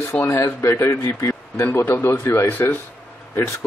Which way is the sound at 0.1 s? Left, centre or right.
Centre.